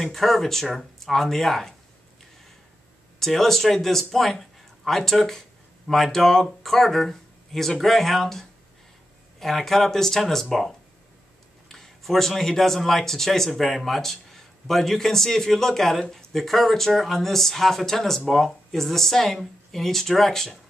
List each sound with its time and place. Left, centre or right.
0.0 s a man's voice: centre
3.2 s a man's voice: centre
11.7 s a man's voice: centre